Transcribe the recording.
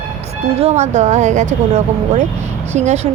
পুজো আমার দেওয়া হয়ে গেছে কোনো রকম করে। সিংহাসন।